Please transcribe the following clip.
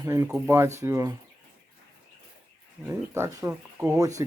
На інкубацію. І так що, кого цікавить.